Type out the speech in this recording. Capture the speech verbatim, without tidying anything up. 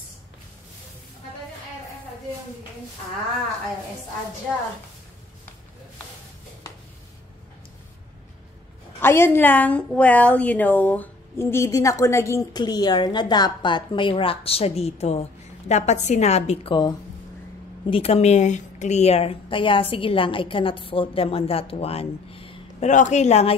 Katanya air es aja yang dingin. Ah, air es aja. Ayun lang, well, you know, hindi din ako naging clear na dapat may rack siya dito. Dapat sinabi ko. Hindi kami clear. Kaya sige lang, I cannot fault them on that one. Pero okay lang, I